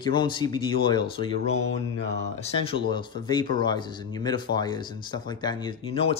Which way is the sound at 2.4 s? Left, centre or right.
Centre.